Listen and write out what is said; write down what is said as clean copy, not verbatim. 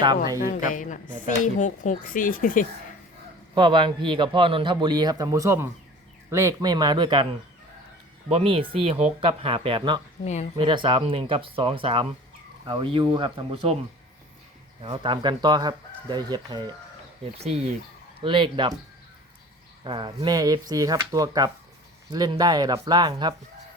ตามให้อีกครับ 4664 พ่อบางพีกับพ่อนนทบุรีครับท่านผู้ชม เลขไม่มาด้วยกันบ่มี46กับ58เนาะ แม่น มีแต่31กับ23เอาอยู่ครับท่านผู้ชมเอาตามกันต่อครับเดี๋ยวเฮ็ดให้ FC อีกเลขดับแม่ FC ครับตัวกลับเล่นได้ดับล่างครับ